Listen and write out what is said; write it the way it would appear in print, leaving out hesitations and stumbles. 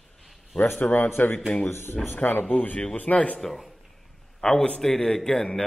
Restaurants, everything was kind of bougie. It was nice though. I would stay there again.